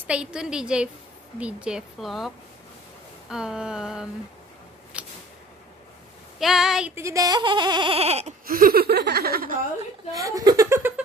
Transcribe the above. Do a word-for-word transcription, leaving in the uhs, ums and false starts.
Stay tune di J di J Vlog. Um, ya gitu aja deh. Banget.